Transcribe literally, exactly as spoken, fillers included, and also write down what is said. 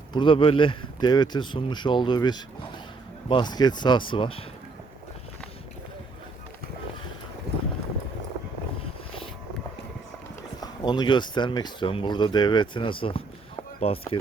Burada böyle devletin sunmuş olduğu bir basket sahası var. Onu göstermek istiyorum. Burada devletin nasıl basket